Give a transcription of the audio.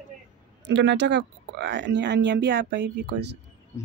Ndo nataka aniambie hapa hivi 'cause.